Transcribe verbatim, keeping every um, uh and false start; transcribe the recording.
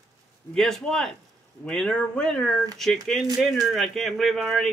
Guess what? Winner, winner, chicken dinner. I can't believe I already